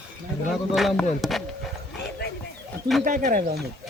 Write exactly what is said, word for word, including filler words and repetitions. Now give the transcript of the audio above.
तुम्ही काय करायचं मग?